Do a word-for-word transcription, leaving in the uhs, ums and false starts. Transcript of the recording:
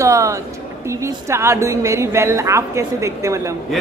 T V star doing very well, आप कैसे देखते हैं मतलब?